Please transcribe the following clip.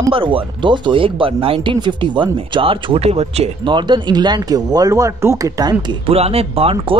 Number 1। दोस्तों, एक बार 1951 में चार छोटे बच्चे नॉर्दर्न इंग्लैंड के world war II के टाइम के पुराने बार्न को